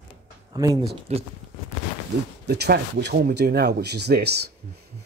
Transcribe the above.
I mean, the track which Hornby do now, which is this.